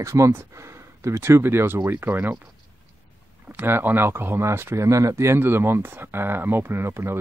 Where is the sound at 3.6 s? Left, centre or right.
Right.